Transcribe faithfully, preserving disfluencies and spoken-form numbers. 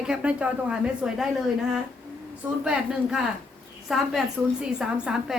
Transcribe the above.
แคปหน้าจอโทรหาแม่สวยได้เลยนะคะ ศูนย์แปดหนึ่ง ค่ะ สามแปดศูนย์ สี่สามสามแปด